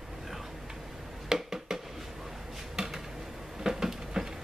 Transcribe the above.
No.